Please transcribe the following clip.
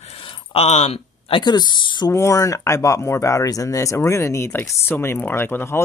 I could have sworn I bought more batteries than this, and we're going to need like so many more. Like when the holidays